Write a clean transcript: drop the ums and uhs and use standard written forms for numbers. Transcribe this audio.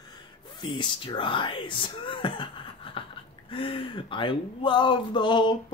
Feast your eyes. I love the Hulk.